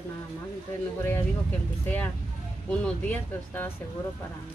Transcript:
Nada más. Entonces mejor ella dijo que aunque sea unos días, pero estaba seguro para.